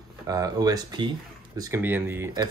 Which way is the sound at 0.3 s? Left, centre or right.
Centre.